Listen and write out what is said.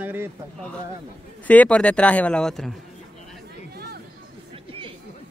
Sí, por detrás iba la otra.